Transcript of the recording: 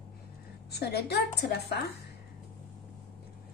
Şöyle dört tarafa.